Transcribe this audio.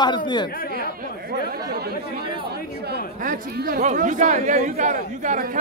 1-2. Hatchet, you gotta throw you got.